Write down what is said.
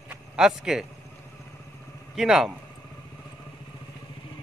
আজকে কি নাম?